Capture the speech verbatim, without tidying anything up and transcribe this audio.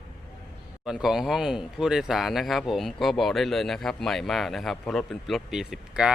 ส่วนของห้องผู้โดยสารนะครับผมก็บอกได้เลยนะครับใหม่มากนะครับเพราะรถเป็นรถปี สิบเก้า